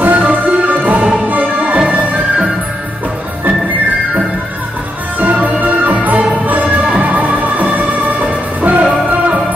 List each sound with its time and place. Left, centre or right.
0.0 s music: right
5.2 s music: right